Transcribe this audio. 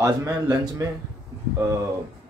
आज मैं लंच में